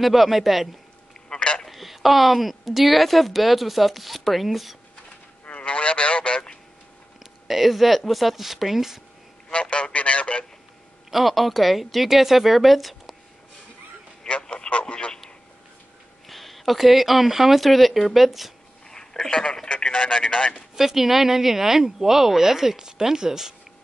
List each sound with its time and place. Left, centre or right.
0.0 s a woman's voice: centre
1.3 s a sound: left
1.7 s a woman's voice: centre
5.5 s a sound: left
7.4 s a woman's voice: centre
9.5 s a man's voice: left
11.1 s a woman's voice: centre
14.3 s a sound: left
14.7 s speech: left
16.3 s speech: centre
17.6 s a woman's voice: centre
18.9 s speech: centre
19.7 s a man's voice: left
20.5 s speech: centre